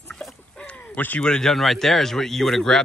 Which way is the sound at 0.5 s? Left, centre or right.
Centre.